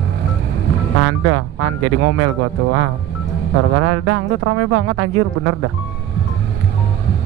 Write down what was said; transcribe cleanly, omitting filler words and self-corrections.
Anda kan jadi ngomel gua tuh, ah. Gara-gara dangdut rame banget anjir, bener dah.